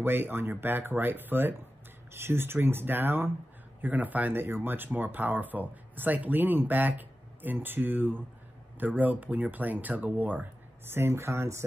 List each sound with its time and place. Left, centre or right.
0.0 s speech: right
10.9 s speech: right